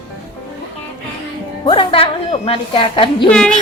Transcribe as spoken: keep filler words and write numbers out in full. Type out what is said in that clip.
พูดดังๆลูกนาฬิกากันยุง